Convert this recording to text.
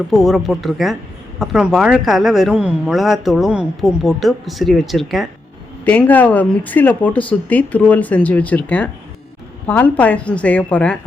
ஊற போட்டிருக்கேன். அப்புறம் வாழைக்காயில் வெறும் மிளகாத்தூளும் உப்பும் போட்டு பிசிறி வச்சுருக்கேன். தேங்காவை மிக்சியில் போட்டு சுற்றி துருவல் செஞ்சு வச்சுருக்கேன். பால் பாயசம் செய்ய போகிறேன்.